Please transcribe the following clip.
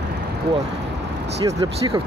О, съезд для психов.